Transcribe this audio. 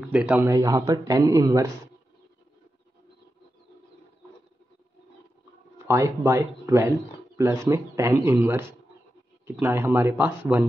देता हूँ मैं यहाँ पर tan inverse 5/12 plus में tan inverse कितना है हमारे पास 1।